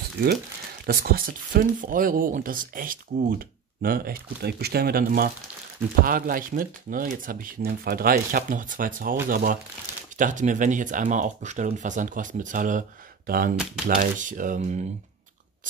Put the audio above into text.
Öl. Das kostet 5 Euro und das ist echt gut. Ne? Echt gut. Ich bestelle mir dann immer ein paar gleich mit. Ne? Jetzt habe ich in dem Fall 3. Ich habe noch 2 zu Hause, aber ich dachte mir, wenn ich jetzt einmal auch bestelle und Versandkosten bezahle, dann gleich